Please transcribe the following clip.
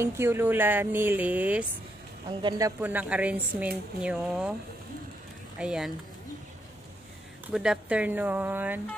Thank you, Lola Nilis. Ang ganda po ng arrangement nyo. Ayan. Good afternoon.